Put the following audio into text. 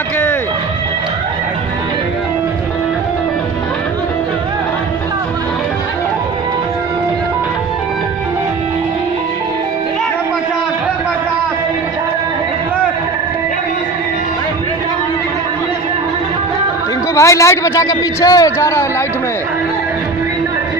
के। टिंकू भाई लाइट बचा के पीछे जा रहा है लाइट में।